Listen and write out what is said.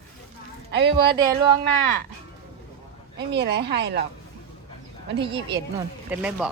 Happy birthday ล่วงหน้า ไม่มีอะไรให้หรอก วันที่ 21นู่น แต่ไม่บอก